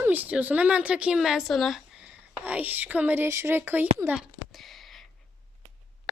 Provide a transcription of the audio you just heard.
Mı istiyorsun? Hemen takayım ben sana. Ay, şu kamerayı şuraya koyayım da.